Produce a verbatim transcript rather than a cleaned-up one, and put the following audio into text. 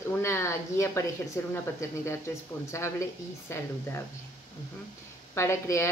Una guía para ejercer una paternidad responsable y saludable. Uh-huh. Para crear